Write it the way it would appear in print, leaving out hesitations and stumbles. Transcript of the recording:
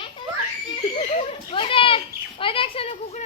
ওই দেখ, ওই দেখ, শোনো কুকুর।